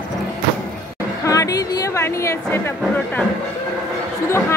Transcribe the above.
হাঁড়ি দিয়ে বানিয়েছে এটা পুরোটা, শুধু।